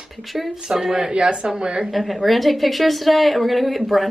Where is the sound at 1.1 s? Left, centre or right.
Right.